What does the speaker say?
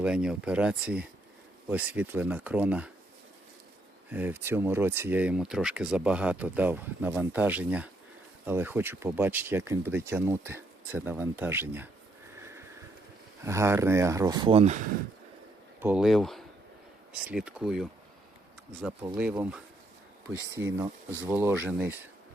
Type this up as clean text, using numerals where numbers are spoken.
Зелені операції, освітлена крона. В цьому році я йому трошки забагато дав навантаження, але хочу побачити, як він буде тягнути це навантаження. Гарний агрофон, полив, слідкую за поливом, постійно зволожений.